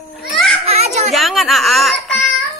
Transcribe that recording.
Jangan, Aa.